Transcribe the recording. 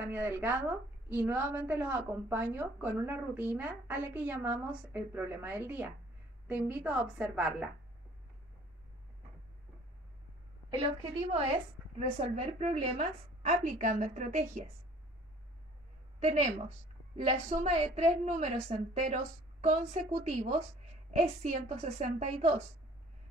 Tania Delgado y nuevamente los acompaño con una rutina a la que llamamos el problema del día. Te invito a observarla. El objetivo es resolver problemas aplicando estrategias. Tenemos la suma de tres números enteros consecutivos es 162.